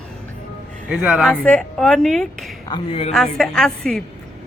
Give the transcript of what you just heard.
এই যে আর আছে অনিক, আছে আসিফ।